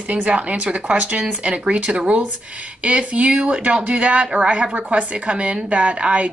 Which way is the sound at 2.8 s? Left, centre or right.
Right.